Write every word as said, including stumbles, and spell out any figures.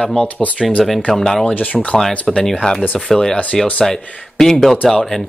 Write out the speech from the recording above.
Have multiple streams of income, not only just from clients, but then you have this affiliate S E O site being built out and